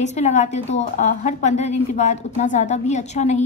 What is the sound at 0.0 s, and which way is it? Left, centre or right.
A woman's voice, left.